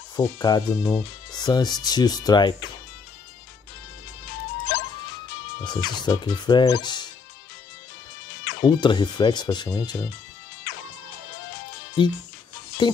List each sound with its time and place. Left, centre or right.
0.1 s speech: centre
5.6 s speech: centre
8.6 s speech: centre
12.0 s speech: centre